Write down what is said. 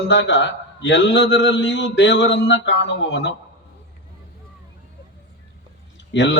ಅಂದಾಗ ಎಲ್ಲದರಲ್ಲಿಯೂ ದೇವರನ್ನ ಕಾಣುವವನು. ಎಲ್ಲ.